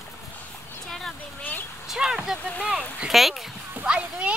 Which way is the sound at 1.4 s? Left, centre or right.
Left.